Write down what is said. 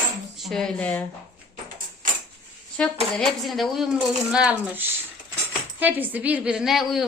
Şöyle. Çok güzel. Hepsini de uyumlu uyumlu almış. Hepsi birbirine uyumlu.